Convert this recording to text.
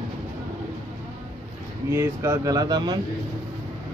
ये इसका गला दामन।